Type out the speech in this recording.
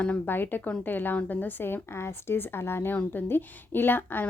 మనం బయట కొంటే ఎలా ఉంటుందో సేమ్ యాస్టీజ్ అలానే ఉంటుంది. ఇలా.